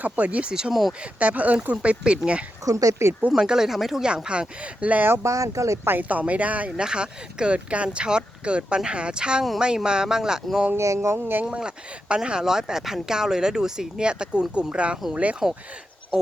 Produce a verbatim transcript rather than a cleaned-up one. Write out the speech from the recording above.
เขาเปิด ยี่สิบสี่ ชั่วโมง แต่เผอิญคุณไปปิดไง คุณไปปิดปุ๊บมันก็เลยทำให้ทุกอย่างพัง แล้วบ้านก็เลยไปต่อไม่ได้นะคะ เกิดการช็อต เกิดปัญหาช่างไม่มามั่งละงองแงงงองแงงมั่งละ ปัญหาร้อยแปดพันเก้าเลยแล้วดูสิเนี่ยตระกูลกลุ่มราหูเลขหก